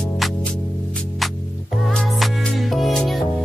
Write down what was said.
(no speech)